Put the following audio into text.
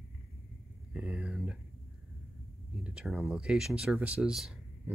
And need to turn on location services.